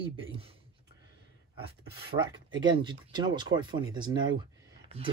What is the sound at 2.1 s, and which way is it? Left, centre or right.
Speech, centre.